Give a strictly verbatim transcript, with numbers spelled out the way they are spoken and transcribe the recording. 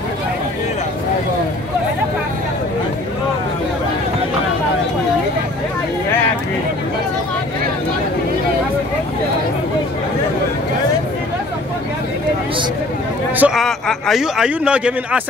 So uh, are you are you not giving access?